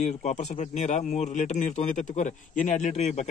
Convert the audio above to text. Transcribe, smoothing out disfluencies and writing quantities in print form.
Copper sulphate ನೀರ 3 litre ನೀರ್ ತೊಗೊಂಡೈತೆ ತಿಳ್ಕೊರಿ, ಏನ್ 2 ಲೀಟರ್.